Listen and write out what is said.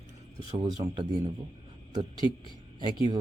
তো সবুজ রংটা দিয়ে নেব। তো ঠিক একইভাবে।